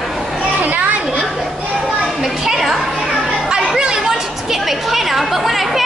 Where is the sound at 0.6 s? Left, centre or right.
Right.